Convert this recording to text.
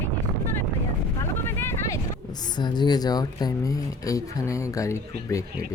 সাজেকে যাওয়ার টাইমে এইখানে গাড়ি একটু ব্রেক নেবে।